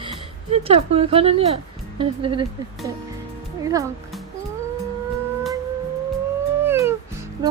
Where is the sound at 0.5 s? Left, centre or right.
Centre.